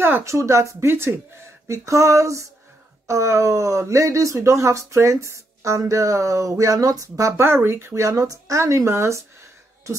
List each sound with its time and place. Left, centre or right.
0.2 s speech: right
7.4 s speech: right